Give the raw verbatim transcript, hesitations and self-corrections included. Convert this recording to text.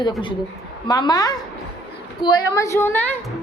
দেখুন শুধু। মামা কই আমার সোনা?